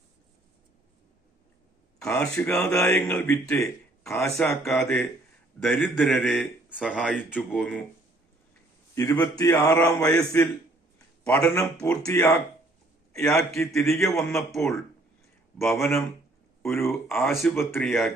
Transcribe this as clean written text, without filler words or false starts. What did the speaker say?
കാർഷികാദായങ്ങൾ വിറ്റ് കാശാക്കാതെ ദരിദ്രരെ സഹായിച്ചു പോന്നു. 26-ാം വയസ്സിൽ പഠനം പൂർത്തിയാക്കി തിരികെ വന്നപ്പോൾ ഭവനം ഒരു ആശുപത്രിയാക്കി.